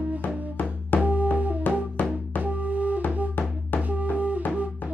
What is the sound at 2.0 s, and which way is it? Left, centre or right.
Music, left.